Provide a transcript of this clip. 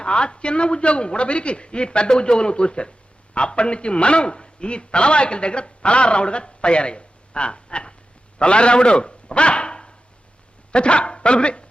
ఆ చిన్న ఉద్యోగం ఉడబెరికి ఈ పెద్ద ఉద్యోగం తోశారు. అప్పటి నుంచి మనం ఈ తలవాకిల దగ్గర తలారాముడుగా తయారయ్యాం. తలారి రాముడు. అబ్బా! చచ్చా, తలుపుది.